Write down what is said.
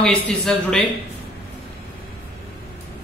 Is itself today.